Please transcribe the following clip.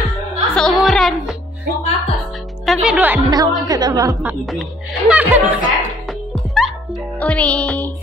Seumuran. Tapi 26 kata bapak. Uni.